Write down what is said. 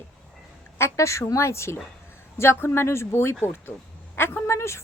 একটা সময় ছিল যখন মানুষ বই পড়তো, এখন মানুষ।